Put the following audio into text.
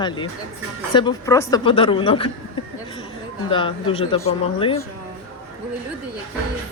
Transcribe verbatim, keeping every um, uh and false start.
Як змогли. Це був просто подарунок. Як змогли, Да, дуже допомогли. Що були люди, які.